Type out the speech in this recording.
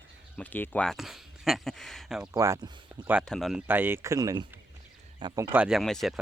เมื่อกี้กวาด กวาดถนนไปครึ่งหนึ่ง ผมกวาดยังไม่เสร็จ